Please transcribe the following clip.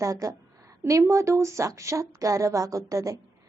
ನಿಮ್ಮದು ಸಾಕ್ಷಾತ್ಕಾರವಾಗುತ್ತದೆ.